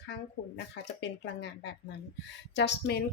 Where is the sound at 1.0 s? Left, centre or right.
Left.